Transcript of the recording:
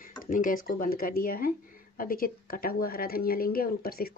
तो मैंने गैस को बंद कर दिया है। अब देखिए कटा हुआ हरा धनिया लेंगे और ऊपर से इसको।